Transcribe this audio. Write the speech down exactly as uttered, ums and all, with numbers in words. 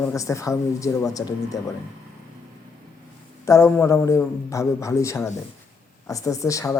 আমার কাছ থেকে ফার্মের জিরো বাচ্চাটা নিতে পারেন, তারাও মোটামুটিভাবে ভালোই সাড়া দেয়। আস্তে আস্তে সাড়া।